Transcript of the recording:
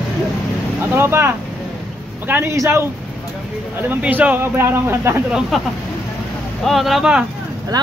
Ah, tropa. Magkano yung isaw? 5 piso. Oh, bayaran ko lang tayo, tropa. Oh, tropa.